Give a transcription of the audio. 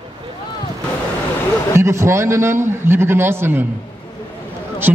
Liebe Freundinnen, liebe Genossinnen, schon